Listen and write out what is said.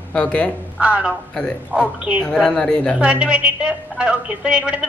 Okay. ആണോ? അതെ. Okay. അവരാന്നറിയില്ല. സാറിന് വേണ്ടിയിട്ട് ഓക്കെ സാർ, ഇവിടെ.